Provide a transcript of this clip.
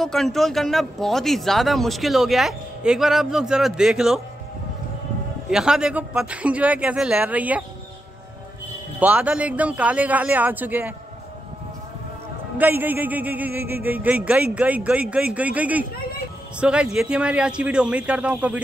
को कंट्रोल करना बहुत ही ज़्यादा मुश्किल हो गया है। एक बार आप लोग ज़रा देख लो, यहाँ देखो पतंग जो है कैसे लहर रही है, बादल एकदम काले काले आ चुके हैं। गई गई गई गई गई गई गई गई गई गई गई गई गई गई गई गई। सो गाइस ये थी हमारी आज की वीडियो, उम्मीद करता हूँ आपको वीडियो।